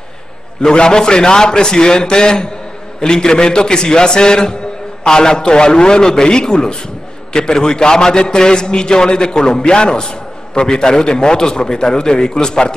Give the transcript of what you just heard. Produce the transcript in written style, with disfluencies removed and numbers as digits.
Logramos frenar, presidente, el incremento que se iba a hacer al autovalúo de los vehículos, que perjudicaba a más de 3 millones de colombianos, propietarios de motos, propietarios de vehículos particulares.